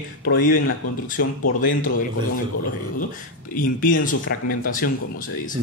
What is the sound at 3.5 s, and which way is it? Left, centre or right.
Speech, left.